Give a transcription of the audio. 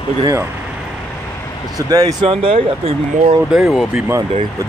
Look at him. It's today Sunday. I think Memorial Day will be Monday, but